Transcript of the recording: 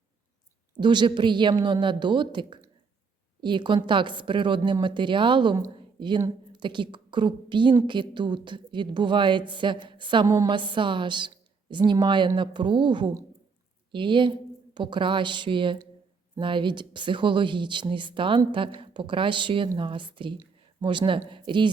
Дуже приємно на дотик і контакт з природним матеріалом, він такі крупінки тут відбувається самомасаж, знімає напругу і покращує навіть психологічний стан та покращує настрій. Можна різні.